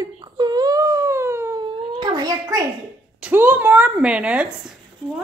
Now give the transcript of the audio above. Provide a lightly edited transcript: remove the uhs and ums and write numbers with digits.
Come on, you're crazy. 2 more minutes.